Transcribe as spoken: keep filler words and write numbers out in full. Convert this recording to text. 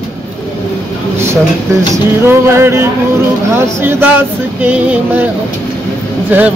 संत शिरोमणि गुरु घासीदास के मैं जय।